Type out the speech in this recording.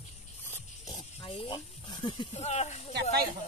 Ahí. Qué feo.